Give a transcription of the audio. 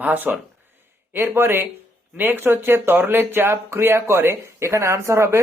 ভাষণ। এরপরে নেক্সট হচ্ছে তরলের চাপ ক্রিয়া করে, এখানে আনসার হবে।